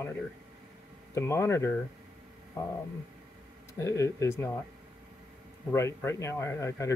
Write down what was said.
The monitor is not right now. I gotta